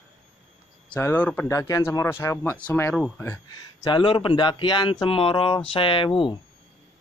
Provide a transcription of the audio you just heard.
Jalur pendakian Cemoro Semeru. Jalur pendakian Cemoro Sewu.